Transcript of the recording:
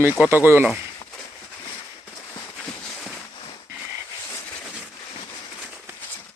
তুমি কথা কইও না।